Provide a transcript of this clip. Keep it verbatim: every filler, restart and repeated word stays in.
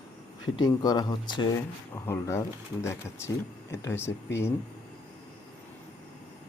Fitting করা হচ্ছে holder, দেখাচ্ছি। এটা হচ্ছে পিন।